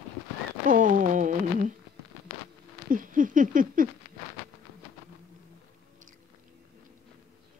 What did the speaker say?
Oh.